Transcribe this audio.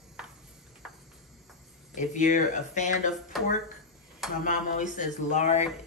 If you're a fan of pork, my mom always says lard.